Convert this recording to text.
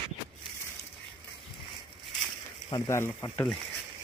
పడతారు పట్టులే.